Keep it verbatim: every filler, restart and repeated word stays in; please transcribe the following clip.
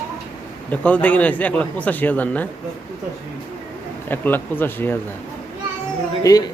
এটা কত দিয়ে কিনা হয়েছে? এক লাখ পঁচাশি হাজার না? এক লাখ পঁচাশি হাজার। এই।